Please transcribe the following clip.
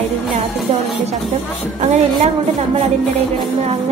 പിന്നെ ആസിഡ് ഡോളറിന്റെ ശബ്ദം, അങ്ങനെ എല്ലാം കൊണ്ട് നമ്മൾ അതിന്റെ ഇടയിൽ കിടന്ന്.